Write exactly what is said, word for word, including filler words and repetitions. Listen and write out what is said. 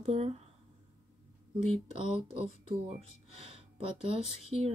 Leaped out of doors. But does he?